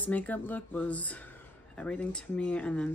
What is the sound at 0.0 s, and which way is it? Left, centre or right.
A man's voice, centre.